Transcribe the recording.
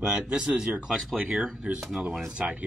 But this is your clutch plate here. There's another one inside here.